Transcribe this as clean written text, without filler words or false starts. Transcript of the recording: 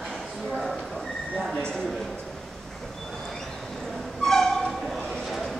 Yeah, nice to meet you.